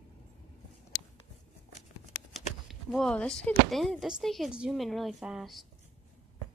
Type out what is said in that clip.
Whoa, this thing could zoom in really fast.